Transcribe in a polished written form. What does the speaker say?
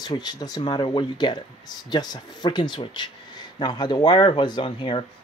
Switch, doesn't matter where you get it. It's just a freaking switch. Now, how the wire was done here.